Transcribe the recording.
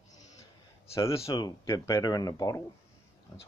So this will get better in the bottle. That's